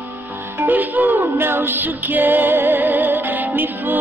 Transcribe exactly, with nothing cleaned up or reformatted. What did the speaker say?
Mifona aho zoky e, mifona.